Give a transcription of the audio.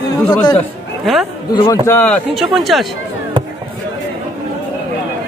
250। হ্যাঁ, 250। 350।